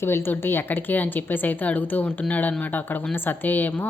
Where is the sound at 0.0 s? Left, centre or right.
Left.